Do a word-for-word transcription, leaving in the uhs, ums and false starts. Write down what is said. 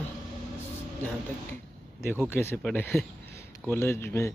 यहाँ तक कि देखो कैसे पड़े हैं कॉलेज में।